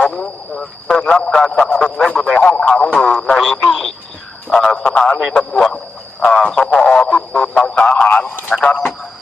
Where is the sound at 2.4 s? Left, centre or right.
Centre.